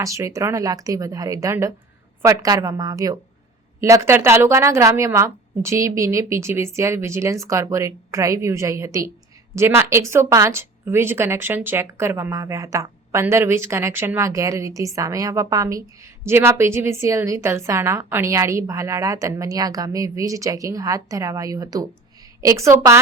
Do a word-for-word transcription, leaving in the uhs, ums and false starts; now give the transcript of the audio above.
આશરે ત્રણ લાખથી વધારે દંડ ફટકારવામાં આવ્યો. લખતર તાલુકાના ગ્રામ્યમાં જીઈબીને PGVCL vigilance corporate drive યોજાઈ હતી, જેમાં એકસો પાંચ વીજ કનેક્શન ચેક કરવામાં આવ્યા હતા. પંદર વીજ કનેક્શનમાં ગેરરીતિ સામે આવવા પામી, જેમાં પીજીવીસીએલની તલસાણા, અણિયાળી, ભાલાડા, તનમનિયા ગામે વીજ ચેકિંગ હાથ ધરાવાયું હતું. એકસો પાંચ.